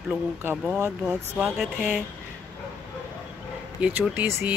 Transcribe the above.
लोगों का बहुत बहुत स्वागत है। ये छोटी सी